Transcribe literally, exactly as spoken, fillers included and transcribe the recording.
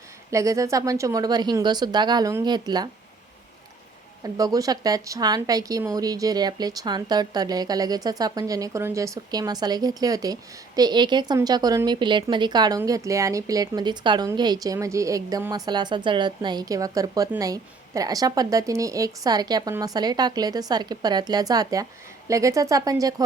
लगेचच आपण चिमूटभर हिंगसुद्धा घालून घेतला. बघू शकता छानपैकी मोहरी जिरे आपले छान तडतडले का लगेचच आपण जेणेकरून जे सुके मसाले घेतले होते ते एक एक चमचा करून मी प्लेटमध्ये काढून घेतले आणि प्लेटमध्येच काढून घ्यायचे, म्हणजे एकदम मसाला असा जळत नाही किंवा करपत नाही. तर अशा पद्धतीने एकसारखे आपण मसाले टाकले तर सारखे परतल्या जात्या. लगेचच आपण जे खो